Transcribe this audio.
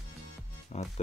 あと